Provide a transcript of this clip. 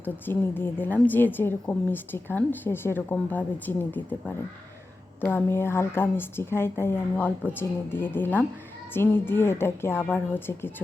তো চিনি দিয়ে দিলাম। যে যেরকম মিষ্টি খান সে সেরকমভাবে চিনি দিতে পারেন। তো আমি হালকা মিষ্টি খাই, তাই আমি অল্প চিনি দিয়ে দিলাম। চিনি দিয়ে এটাকে আবার হচ্ছে কিছু।